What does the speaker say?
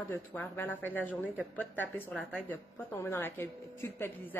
De toi, arriver à la fin de la journée, de pas te taper sur la tête, de pas tomber dans la culpabilisation.